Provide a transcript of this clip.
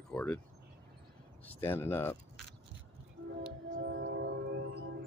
Recorded. Standing up.